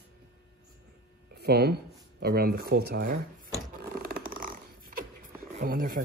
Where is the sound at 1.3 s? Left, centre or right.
Right.